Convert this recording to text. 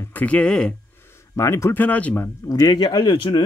그게 많이 불편하지만 우리에게 알려주는.